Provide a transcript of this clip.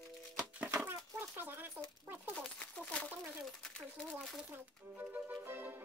Well, what a treasure, and actually, what a privilege to literally be getting my hands on Chameleo in this way.